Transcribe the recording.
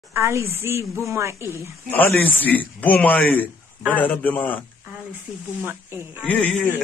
Allez-y بوماي. Allez-y بوماي، برا ربي معاك. Allez-y بوماي. Yeah.